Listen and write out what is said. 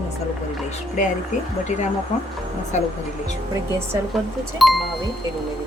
મસાલો ભરી લઈશું. આપણે આ રીતે બટેટામાં પણ મસાલો ભરી લઈશું. આપણે ગેસ ચાલુ કરી દીધો છે. એમાં હવે તેલ ઉમેરી.